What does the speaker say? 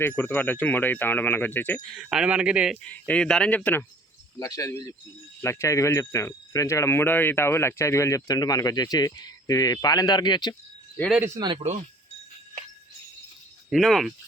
గుర్తుపట్టవచ్చు. మూడో ఈత ఉండే మనకు వచ్చేసి. అండ్ మనకి ఇది ఈ ధర ఏం చెప్తున్నాం? 1,05,000 చెప్తున్నాను. 1,05,000 చెప్తున్నాం ఫ్రెండ్స్. ఇక్కడ మూడో ఈతావు 1,05,000 చెప్తుండ్రు మనకు వచ్చేసి. ఇది పాలు ఎంత వరకు ఇవ్వచ్చు? ఏడేడు ఇస్తున్నాను ఇప్పుడు. మినిమం.